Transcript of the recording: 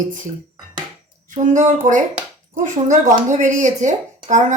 দিচ্ছি সুন্দর করে, খুব সুন্দর গন্ধ বেরিয়েছে, কারণ।